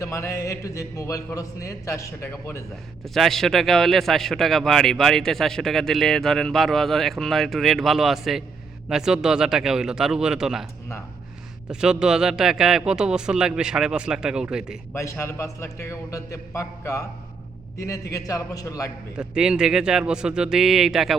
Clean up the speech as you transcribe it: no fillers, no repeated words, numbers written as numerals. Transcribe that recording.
মানে A to Z mobile খরচ নিয়ে 400 টাকা পড়ে যায়। তো 400 টাকা হলে 400 টাকা বাড়ি, বাড়িতে 400 টাকা দিলে ধরেন 12,000, এখন না একটু রেট ভালো আছে, না 14,000 টাকা হইলো, তার উপরে তো না। না। তো 14,000 টাকায় কত বছর লাগবে 5.5 লাখ টাকা উঠাইতে? ভাই 5.5 লাখ টাকা ওটাতে পাক্কা 3 থেকে 4 বছর লাগবে। তো 3 থেকে 4 বছর যদি এই টাকা।